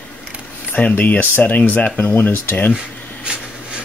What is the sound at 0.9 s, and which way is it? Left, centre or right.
Speech, left.